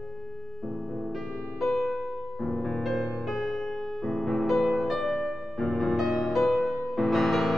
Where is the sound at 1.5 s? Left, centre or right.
Centre.